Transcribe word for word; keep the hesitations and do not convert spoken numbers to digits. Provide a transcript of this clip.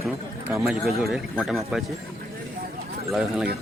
कामाची बेजोड आहे, मोठ्या मापाची. लागा.